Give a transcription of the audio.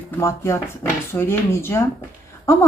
Bir maddiyat söyleyemeyeceğim. Ama